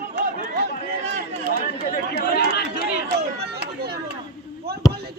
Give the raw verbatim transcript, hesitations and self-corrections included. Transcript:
গোলকিপারের।